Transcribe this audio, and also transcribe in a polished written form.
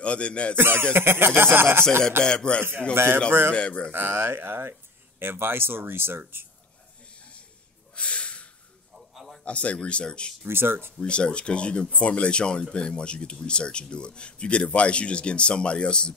Other than that, so I guess I'm about to say that bad breath. We're gonna kick it off with bad breath. All right. Advice or research? I say research. Research. Research, because you can formulate your own opinion once you get to research and do it. If you get advice, you're just getting somebody else's